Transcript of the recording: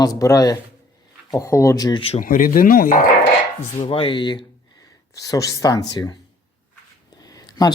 Збирає охолоджуючу рідину і зливає її в СОЖ-станцію.